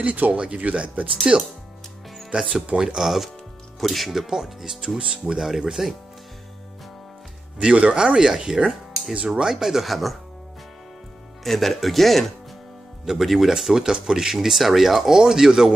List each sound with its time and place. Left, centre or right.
0.0 s speech: right
0.3 s speech: right
0.6 s speech: right
1.3 s speech: centre
3.0 s speech: centre
4.8 s speech: right
5.2 s speech: centre
7.6 s speech: right
8.6 s music: centre
9.1 s speech: right
9.4 s speech: centre
11.4 s speech: centre